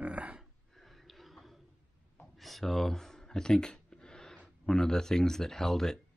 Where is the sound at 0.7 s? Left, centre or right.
Centre.